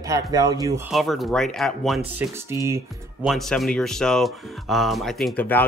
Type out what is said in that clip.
Pack value hovered right at 160, 170 or so. I think the value